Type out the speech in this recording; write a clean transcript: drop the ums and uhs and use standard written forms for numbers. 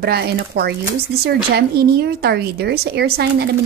And Aquarius. This is your Gem in your Tarot Reader. Sa air sign, alamin.